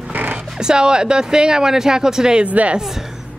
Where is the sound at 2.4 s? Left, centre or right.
Right.